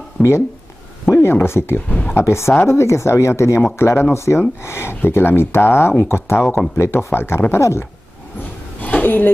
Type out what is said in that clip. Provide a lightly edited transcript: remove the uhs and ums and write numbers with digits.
Bien, muy bien resistió. A pesar de que teníamos clara noción de que la mitad, un costado completo, falta repararlo. Y le